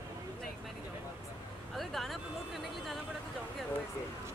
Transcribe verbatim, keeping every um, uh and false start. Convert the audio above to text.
नहीं, मैं नहीं जाऊँगी। अगर गाना प्रमोट करने के लिए जाना पड़ा तो जाऊँगी, अदरवाइज।